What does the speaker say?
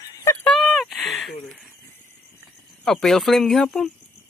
Oh, pale flame gihapon.